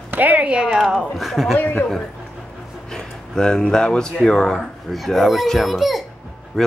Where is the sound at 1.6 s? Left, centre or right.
Left.